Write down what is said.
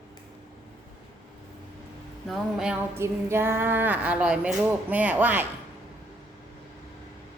น้องแมวกินหญ้าอร่อยไหมลูกแม่ว้าย